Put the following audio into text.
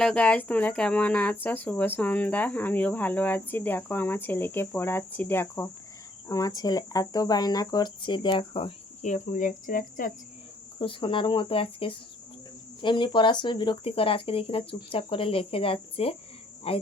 Hello guys, তোমরা কেমন আছো? শুভ সন্ধ্যা। আমিও ভালো আছি। দেখো আমার ছেলেকে পড়াচ্ছি। দেখো আমার ছেলে এত বায়না করছে, দেখো কীরকম লেখছে, দেখছো? খুব সোনার মতো। আজকে এমনি পড়ার সময় বিরক্তি করে, আজকে দেখি না চুপচাপ করে লিখে যাচ্ছে।